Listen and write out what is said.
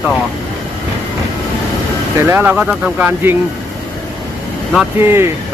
ต่อ เสร็จแล้วเราก็ต้องทำการยิง น็อตที่